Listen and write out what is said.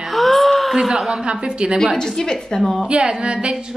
Because they're like £1.50 and they work. You could just give it to them or... Yeah, and then they just